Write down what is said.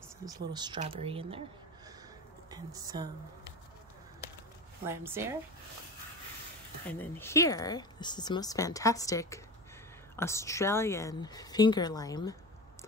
So there's a little strawberry in there and some lamb's ear. And then here, this is the most fantastic Australian finger lime.